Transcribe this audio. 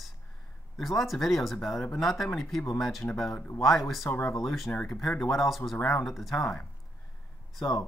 There's lots of videos about it, but not that many people mention about why it was so revolutionary compared to what else was around at the time. So,